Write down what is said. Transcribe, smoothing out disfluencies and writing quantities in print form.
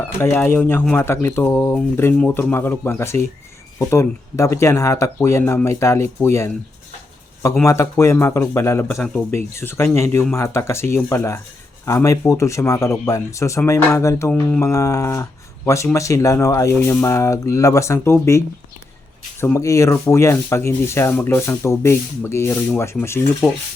Kaya ayaw niya humatak nitong drain motor mga kalukban kasi putol. Dapat yan, hatak po yan na may tali po yan. Pag humatak po yan mga kalukban, lalabas ang tubig. So sa kanya hindi humahatak kasi yung pala, may putol siya mga kalukban. So sa may mga ganitong mga washing machine, lalo ayaw niya maglabas ng tubig. So mag-error po yan pag hindi siya maglabas ng tubig, mag-error yung washing machine niyo po.